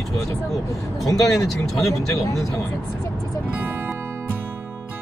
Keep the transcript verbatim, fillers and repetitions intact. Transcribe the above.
좋아졌고 건강에는 지금 전혀 문제가 없는 상황입니다. 시작 지점입니다.